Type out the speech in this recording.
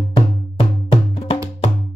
(no speech)